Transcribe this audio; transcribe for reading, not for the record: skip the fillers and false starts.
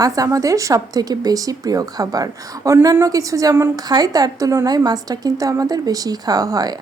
মাছ আমাদের সব থেকে বেশি প্রিয় খাবার। অন্যান্য কিছু যেমন খাই তার তুলনায় মাছটা কিন্তু আমাদের বেশি খাওয়া হয়।